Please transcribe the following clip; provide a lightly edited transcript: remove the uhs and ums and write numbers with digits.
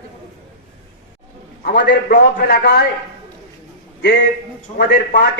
আমাদের ব্লক এলাকায় যে আমাদের পার্টি।